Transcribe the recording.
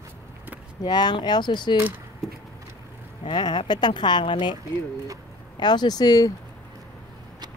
ย่างแอ่วซื่อๆ ไปตั้งข้างแล้วนี่ แอ่วซื่อๆ